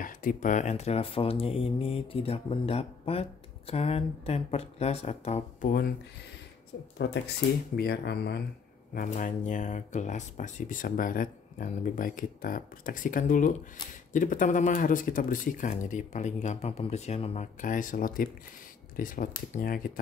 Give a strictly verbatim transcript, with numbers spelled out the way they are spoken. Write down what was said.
Tipe entry levelnya ini tidak mendapatkan tempered glass ataupun proteksi biar aman. Namanya gelas pasti bisa baret dan lebih baik kita proteksikan dulu. Jadi pertama-tama harus kita bersihkan. Jadi paling gampang pembersihan memakai selotip. Jadi selotipnya kita